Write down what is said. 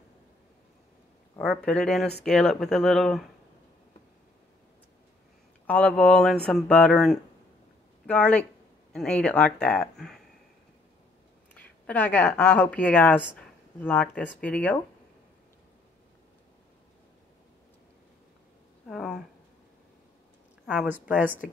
Or put it in a skillet with a little olive oil and some butter and garlic and eat it like that. But I hope you guys like this video. So I was blessed to